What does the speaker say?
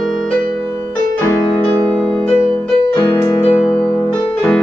(no speech)